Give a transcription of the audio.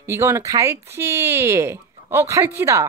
이거는 갈치. 갈치다.